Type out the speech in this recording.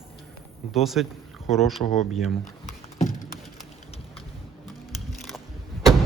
Досить хорошого об'єму.